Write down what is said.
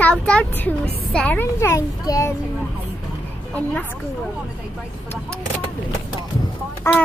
Shout out to Sarah Jenkins in my school.